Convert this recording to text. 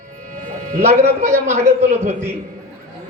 लग्नात माझ्या मागं चलत होती.